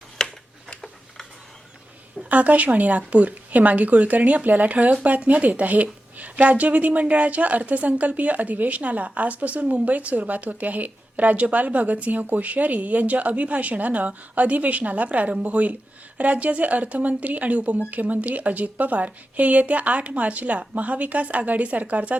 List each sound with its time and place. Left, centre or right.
0.2 s tick-tock: centre
2.3 s a woman's voice: right